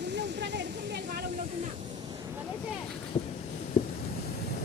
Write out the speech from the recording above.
உள்ள விட்டுறாத, எடுக்க முடியாது. வாழை உள்ள விட்டுனா. கணேசே.